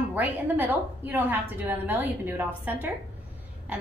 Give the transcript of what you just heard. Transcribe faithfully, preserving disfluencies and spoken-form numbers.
Right in the middle. You don't have to do it in the middle, you can do it off center. And